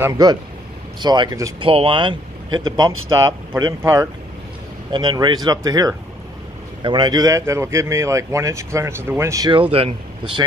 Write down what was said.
I'm good. So I can just pull on, hit the bump stop, put it in park, and then raise it up to here. And when I do that, that'll give me like 1 inch clearance of the windshield and the same.